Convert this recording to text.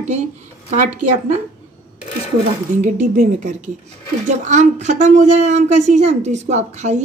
काट के अपना इसको रख देंगे डिब्बे में करके। तो जब आम ख़त्म हो जाए, आम का सीज़न, तो इसको आप खाइए।